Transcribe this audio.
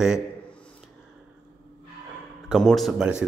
Commodes ಬಳಸಿದ್ದಾರೆ.